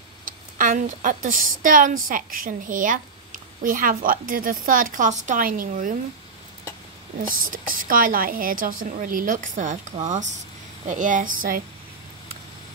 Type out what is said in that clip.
And at the stern section here, we have the third class dining room. The skylight here doesn't really look third class, but yeah, so.